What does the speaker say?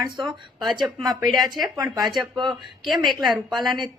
માણસો ભાજપમાં પડ્યા છે, પણ ભાજપ કેમ એકલા રૂપાલાને?